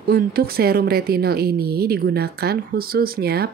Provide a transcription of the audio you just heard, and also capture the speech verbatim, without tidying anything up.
Untuk serum retinol ini digunakan khususnya